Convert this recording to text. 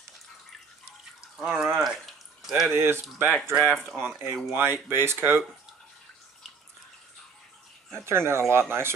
Alright, that is Backdraft on a white base coat. That turned out a lot nicer.